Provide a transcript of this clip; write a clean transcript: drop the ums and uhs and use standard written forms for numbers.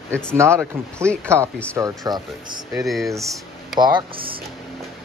It's not a complete copy StarTropics. It is box.